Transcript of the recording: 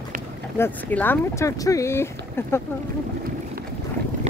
That's kilometer 3.